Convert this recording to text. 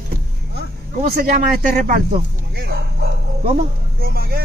¿Cómo se llama este reparto? Romaguera. ¿Cómo? Romaguera.